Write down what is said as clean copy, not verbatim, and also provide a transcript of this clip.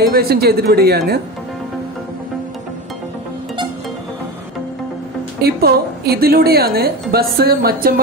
Diversion ചെയ്തിട്ട് വിടുകയാണ്. ഇപ്പോ ഇതിലൂടെയാണ് ബസ് മച്ചമ്പ.